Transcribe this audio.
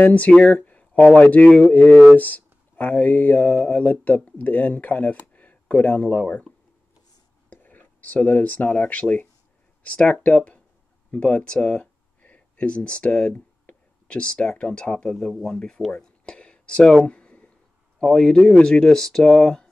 Ends here, all I do is I let the end kind of go down lower so that it's not actually stacked up, but is instead just stacked on top of the one before it. So all you do is you just